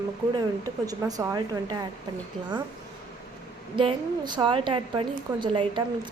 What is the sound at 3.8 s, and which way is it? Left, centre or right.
A woman's voice, right.